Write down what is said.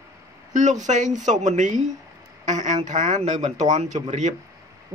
លោកសេងសុមនីអះអាងថានៅមិនទាន់ជម្រាប។